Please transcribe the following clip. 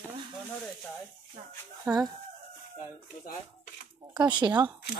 Hả? Có gì không?